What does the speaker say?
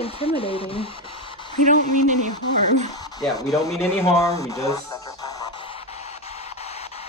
Intimidating. We don't mean any harm. Yeah, we don't mean any harm. We just...